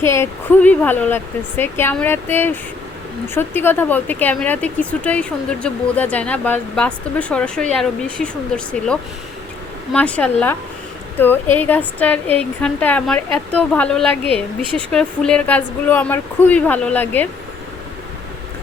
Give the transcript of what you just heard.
খুবই ভালো লাগতেছে। ক্যামেরাতে সত্যি কথা বলতে ক্যামেরাতে কিছুটাই সৌন্দর্য বোঝা যায় না, বা বাস্তবে সরাসরি আরও বেশি সুন্দর ছিল মাশাল্লাহ। তো এই গাছটার এইখানটা আমার এত ভালো লাগে, বিশেষ করে ফুলের গাছগুলো আমার খুবই ভালো লাগে।